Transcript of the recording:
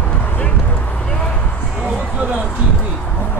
Look good on TV.